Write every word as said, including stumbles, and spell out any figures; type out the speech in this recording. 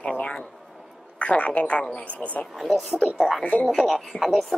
그러면 그건 안 된다는 말씀이세요? 안 될 수도 있다. 안 되는 게 안 될 수.